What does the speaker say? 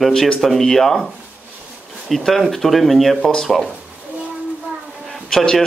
Lecz jestem ja i ten, który mnie posłał. Przecież